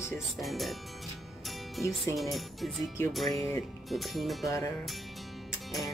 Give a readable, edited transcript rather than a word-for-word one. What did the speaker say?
Just standard. You've seen it. Ezekiel bread with peanut butter and